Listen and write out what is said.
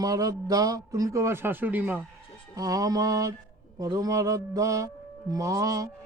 পরমারাধ্যা, তুমি কবা শাশুড়ি মা, আমার পরমারাধ্যা মা।